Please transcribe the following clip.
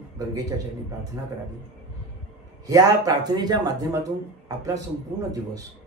गंगेच्या चरणी प्रार्थना करावी. ह्या प्रार्थनेच्या माध्यमातून आपला संपूर्ण दिवस.